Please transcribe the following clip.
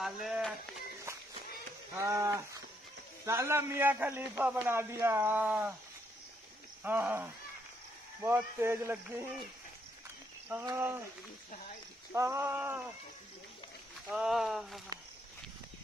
साले, हाँ, साला मियाँ खलीफा बना दिया। हाँ, बहुत तेज लग गई। हाँ, हाँ, हाँ।